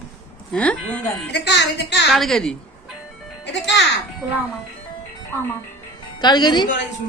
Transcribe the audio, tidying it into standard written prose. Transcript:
হ্যাঁ? এটা কার? এটা কার? কার গাড়ি? এটা কার? আমার, আমার। কার গাড়ি?